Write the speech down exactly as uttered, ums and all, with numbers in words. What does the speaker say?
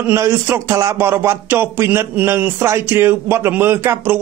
នៅស្រុកថាឡាបរិវត្តចុះពិនិត្យនិងស្រាវជ្រាវបទល្មើសកាប់រុក។